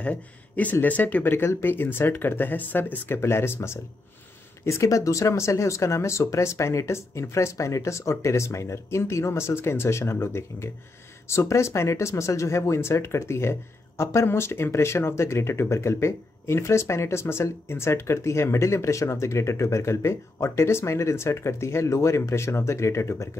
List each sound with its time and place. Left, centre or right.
0.0 s speech: centre; by 23.3 s left